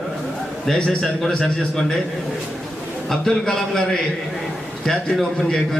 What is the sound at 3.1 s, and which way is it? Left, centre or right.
Speech, centre.